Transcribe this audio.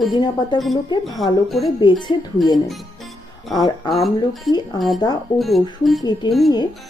পুদিনা পাতাগুলোকে ভালো করে বেছে ধুয়ে নেব। আর আমলকি, আদা ও রসুন কেটে নিয়ে।